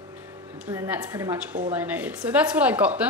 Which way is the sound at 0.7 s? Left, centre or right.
Centre.